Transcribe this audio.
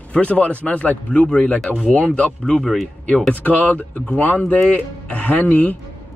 First of all, it smells like blueberry, like a warmed up blueberry. Ew. It's called Grande Honey.